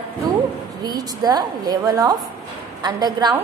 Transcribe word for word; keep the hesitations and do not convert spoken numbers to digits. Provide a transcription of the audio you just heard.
To reach the level of underground.